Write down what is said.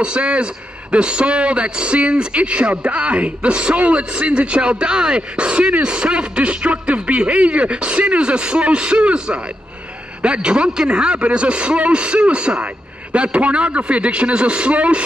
Says, the soul that sins, it shall die. The soul that sins, it shall die. Sin is self-destructive behavior. Sin is a slow suicide. That drunken habit is a slow suicide. That pornography addiction is a slow